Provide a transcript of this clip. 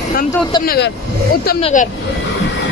हम तो उत्तम नगर, उत्तम नगर।